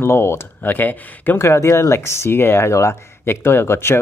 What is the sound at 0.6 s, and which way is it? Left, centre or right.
Speech, left.